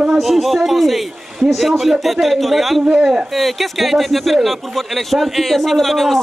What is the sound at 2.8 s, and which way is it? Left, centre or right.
Speech, centre.